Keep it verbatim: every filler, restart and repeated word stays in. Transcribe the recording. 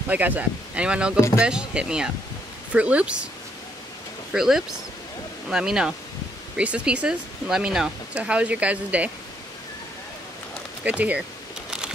Like I said, anyone know Goldfish? Hit me up. Froot Loops? Froot Loops? Let me know. Reese's Pieces? Let me know. So how was your guys' day? Good to hear.